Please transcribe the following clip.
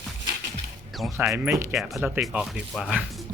สงสัยไม่แกะพลาสติกออกดีกว่า